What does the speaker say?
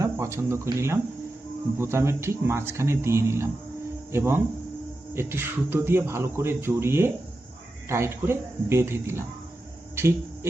পছন্দ করে নিলাম, বোতামের ঠিক মাঝখানে দিয়ে নিলাম এবং একটি সুতো দিয়ে ভালো করে জড়িয়ে টাইট করে বেঁধে দিলাম। ঠিক।